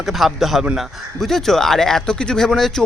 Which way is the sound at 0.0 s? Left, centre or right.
Centre.